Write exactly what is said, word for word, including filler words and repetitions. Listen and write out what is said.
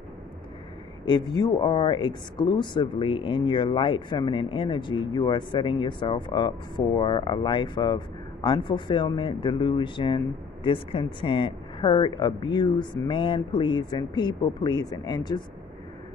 If you are exclusively in your light feminine energy, you are setting yourself up for a life of unfulfillment, delusion, discontent, hurt, abuse, man-pleasing, people-pleasing, and just